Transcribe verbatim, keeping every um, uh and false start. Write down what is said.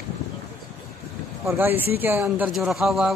और गाइस इसी के अंदर जो रखा हुआ है।